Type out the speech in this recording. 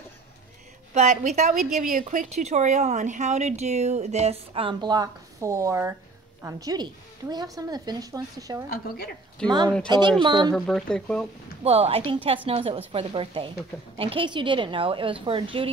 But we thought we'd give you a quick tutorial on how to do this block for Judy. Do we have some of the finished ones to show her? I'll go get her. Do you want to tell her it's for her birthday quilt? Well, I think Tess knows it was for the birthday. Okay. In case you didn't know, it was for Judy.